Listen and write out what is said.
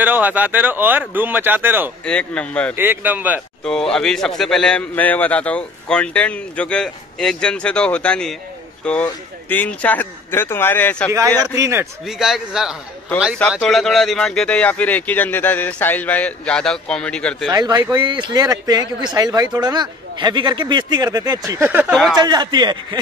रहो, हंसाते रहो और धूम मचाते रहो। एक नंबर, एक नंबर। तो अभी सबसे पहले मैं बताता हूँ, कंटेंट जो कि एक जन से तो होता नहीं है, तो तीन चार जो तुम्हारे हैं सबके three nuts. We guys तो सब थोड़ा थोड़ा दिमाग देते हैं या फिर एक ही जन देता है? जैसे साहिल भाई ज्यादा कॉमेडी करते हैं। साहिल भाई को ही इसलिए रखते हैं क्योंकि साहिल भाई थोड़ा ना हैवी करके बेइज्जती कर देते हैं अच्छी, तो वो चल जाती है।